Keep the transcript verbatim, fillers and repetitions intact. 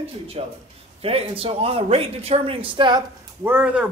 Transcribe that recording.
Into each other. Okay, and so on the rate determining step, where they're